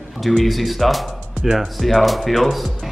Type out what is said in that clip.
Do easy stuff. Yeah. See how it feels.